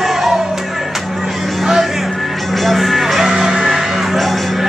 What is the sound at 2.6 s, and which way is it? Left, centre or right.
Music, centre.